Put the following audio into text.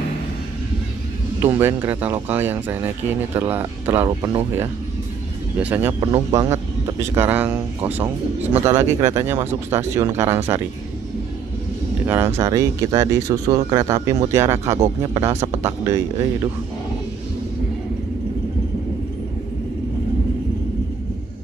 Tumben kereta lokal yang saya naiki ini terlalu penuh ya. Biasanya penuh banget, tapi sekarang kosong. Sebentar lagi keretanya masuk stasiun Karangsari. Di Karangsari kita disusul kereta api Mutiara, kagoknya padahal sepetak deui. Duh.